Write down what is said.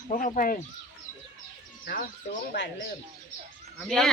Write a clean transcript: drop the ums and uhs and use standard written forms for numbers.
ลงเอาไป เอาสูงบ้านเริ่ม เอาแม่